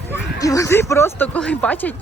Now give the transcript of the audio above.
І вони просто, коли бачать.